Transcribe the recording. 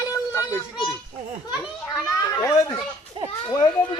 বেশি করি। ওই।